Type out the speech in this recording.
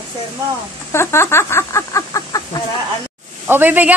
Sir mo. Para ano? O, bibigyan.